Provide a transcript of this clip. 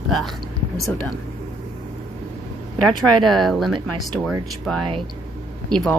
Ugh, I'm so dumb. But I try to limit my storage by evolving.